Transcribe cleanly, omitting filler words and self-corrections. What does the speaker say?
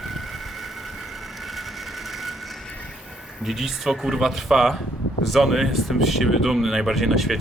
Dziedzictwo kurwa trwa. Zony, jestem z siebie dumny najbardziej na świecie.